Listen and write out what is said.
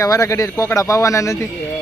વારા ઘડીએ કોકડા પાવાના નથી.